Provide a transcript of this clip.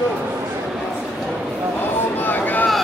Oh my God.